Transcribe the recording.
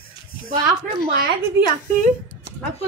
बाप रे माया दीदी आती आपको।